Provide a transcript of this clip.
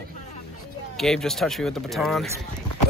Gabe just touched me with the baton.